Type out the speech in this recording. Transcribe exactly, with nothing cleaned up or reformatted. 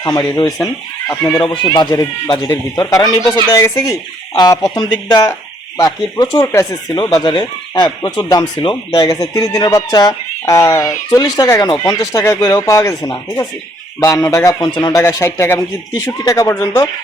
খামারি রয়েছেন, আপনাদের অবশ্যই বাজারে বাজেটের ভিতর। কারণ এই বছর দেখা গেছে কি, আহ, প্রথম দিকটা বাকি প্রচুর ক্রাইসিস ছিল বাজারে, হ্যাঁ, প্রচুর দাম ছিল। দেখা গেছে তিরিশ দিনের বাচ্চা চল্লিশ টাকা কেন, পঞ্চাশ টাকা করেও পাওয়া গেছে না, ঠিক আছে? বাহান্ন টাকা, পঞ্চান্ন টাকা, ষাট টাকা এবং কি তেষট্টি টাকা পর্যন্ত।